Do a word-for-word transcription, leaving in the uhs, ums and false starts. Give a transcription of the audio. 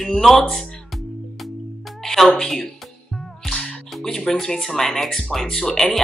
Do not help you. Which brings me to my next point. So any